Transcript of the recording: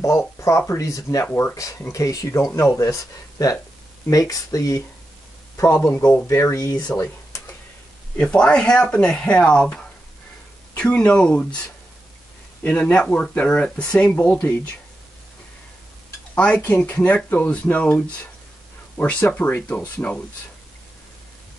About properties of networks, in case you don't know this, that makes the problem go very easily. If I happen to have two nodes in a network that are at the same voltage, I can connect those nodes or separate those nodes.